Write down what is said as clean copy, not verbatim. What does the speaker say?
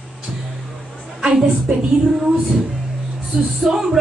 Al despedirnos, su sombra.